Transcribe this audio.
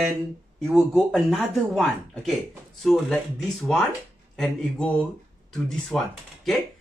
And it will go another one. Okay, so like this one, and it go to this one. Okay.